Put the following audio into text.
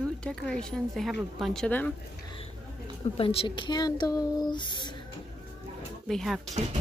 Decorations, they have a bunch of them. A bunch of candles. They have cute